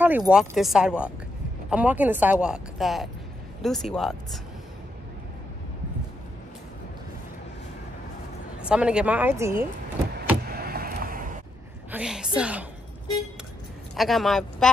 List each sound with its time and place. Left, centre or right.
0.0 s speech: centre
8.6 s speech: centre
10.5 s a sound: right
11.9 s speech: centre
13.9 s speech: centre